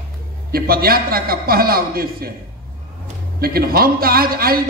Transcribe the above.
ये पदयात्रा का पहला उद्देश्य है। लेकिन हम तो आज आई।